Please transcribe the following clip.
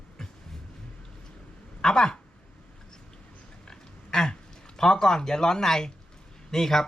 เอาป่ะ อ่ะ พอก่อนเดี๋ยวร้อนใน นี่ครับ